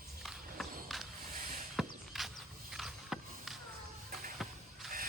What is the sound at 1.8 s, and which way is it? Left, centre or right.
Walk, centre.